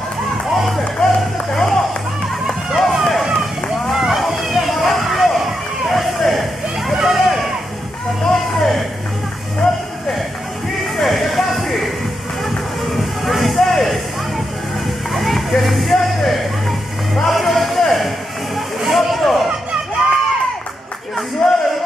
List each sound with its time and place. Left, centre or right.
0.5 s music: centre
0.9 s run: centre
6.9 s vehicle: centre
8.2 s music: centre
11.0 s music: centre
15.1 s a sound: centre
17.1 s music: centre
18.8 s a sound: centre
21.4 s a sound: left